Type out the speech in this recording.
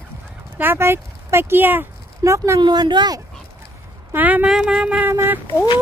เราไปเกียร์นกนางนวลด้วย มามามามามาโอ้